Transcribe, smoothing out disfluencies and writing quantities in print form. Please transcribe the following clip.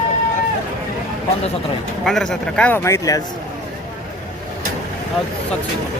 15-17. 15-17. काय भाव मागितले आज? आज 700.